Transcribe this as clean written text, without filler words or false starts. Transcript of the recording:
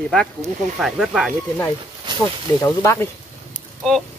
Thì bác cũng không phải vất vả như thế này. Thôi để cháu giúp bác đi. Ô.